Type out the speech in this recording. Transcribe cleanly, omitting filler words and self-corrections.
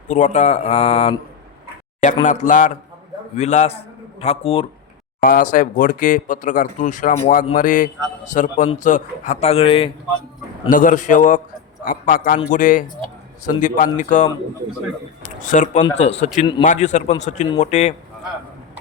पुरवठा एकनाथ लाड, विलास ठाकूर, बाळासाहेब घोडके, पत्रकार तुळशीराम वाघमारे, सरपंच हातागळे, नगरसेवक आप्पा कानगुडे, संदीपान निकम, सरपंच सचिन, माजी सरपंच सचिन मोठे.